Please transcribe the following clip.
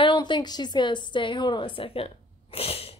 I don't think she's gonna stay. Hold on a second.